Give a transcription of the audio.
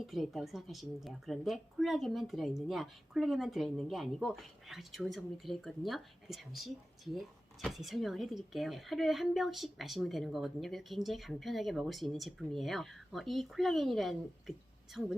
들어있다고 생각하시면 돼요. 그런데 콜라겐만 들어있느냐? 콜라겐만 들어있는 게 아니고 여러 가지 좋은 성분이 들어있거든요. 그 잠시 뒤에 자세히 설명을 해드릴게요. 하루에 한 병씩 마시면 되는 거거든요. 그래서 굉장히 간편하게 먹을 수 있는 제품이에요. 이 콜라겐이라는 그 성분은